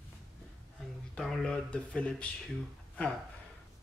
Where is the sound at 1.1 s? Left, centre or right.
Centre.